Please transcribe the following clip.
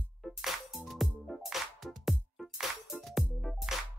(no speech)